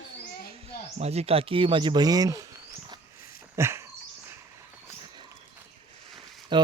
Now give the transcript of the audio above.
माझी काकी, माझी बहीण.